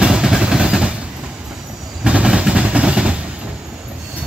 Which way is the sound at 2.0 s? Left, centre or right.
Centre.